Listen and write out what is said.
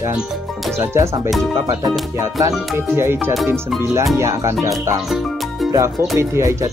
Dan tentu saja sampai jumpa pada kegiatan PDHI Jatim 9 yang akan datang. Bravo PDHI Jatim.